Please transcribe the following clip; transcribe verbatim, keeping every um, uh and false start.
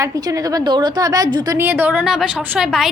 তার পিছনে তোমার দৌড়তে হবে। আর জুতো নিয়ে দৌড়ো না, আবার সবসময় বাইরে।